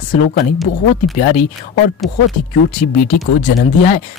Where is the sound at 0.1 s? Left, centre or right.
Centre.